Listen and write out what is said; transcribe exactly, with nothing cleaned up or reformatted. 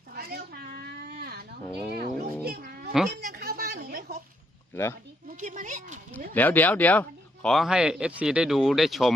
สวัสดีค่ะน้อง โอ้ แก้ว ลุงจิมลุงจิมยังเข้าบ้านหนูไม่ครบ เหรอ ลุงจิมมานี่ เดี๋ยวเดี๋ยวเดี๋ยวขอให้ FC ได้ดูได้ชม